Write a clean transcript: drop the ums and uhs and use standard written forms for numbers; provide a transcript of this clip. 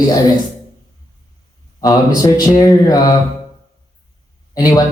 Arrest. Mr. Chair, anyone